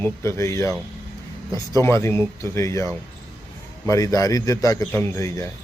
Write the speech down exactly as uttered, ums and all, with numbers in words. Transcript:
મુક્ત થઈ જાઉં, કષ્ટોમાંથી મુક્ત થઈ જાઉં, મારી દારિદ્રતા ખતમ થઈ જાય.